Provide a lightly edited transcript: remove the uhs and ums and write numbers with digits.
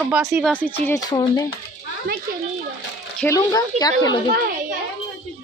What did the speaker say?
बासी बासी चीज़ें छोड़ने। मैं खेलूंगा। खेलूंगा? क्या खेलोगे?